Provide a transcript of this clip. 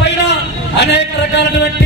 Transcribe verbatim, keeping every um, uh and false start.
పైన అనేక రకాలైనటువంటి.